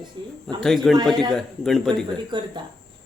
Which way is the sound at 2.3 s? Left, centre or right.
Centre.